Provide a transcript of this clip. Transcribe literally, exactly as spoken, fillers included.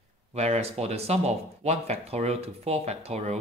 Whereas for the sum of one factorial to four factorial,